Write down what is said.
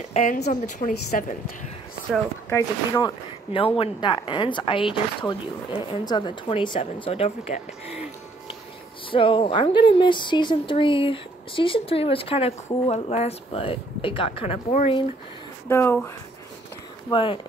It ends on the 27th. So, guys, if you don't know when that ends, I just told you. It ends on the 27th, so don't forget. So, I'm gonna miss Season 3. Season 3 was kind of cool at last, but it got kind of boring, though. But